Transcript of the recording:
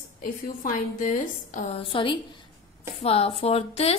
If you find this, for this.